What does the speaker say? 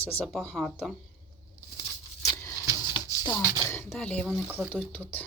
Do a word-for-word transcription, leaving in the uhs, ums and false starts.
Це забагато. Так, далі вони кладуть тут.